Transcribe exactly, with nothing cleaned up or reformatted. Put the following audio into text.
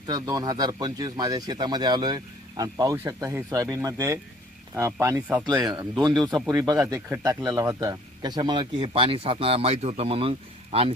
दोन हजार पंचवीस माझ्या शेतामध्ये आलोय आणि पाहू शकता हे सोयाबीनमध्ये अं, पाणी साचलंय. दोन दिवसापूर्वी बघा ते खत टाकलेला होता. कशामुळे की हे पाणी साचणार माहीत होतं म्हणून. आणि.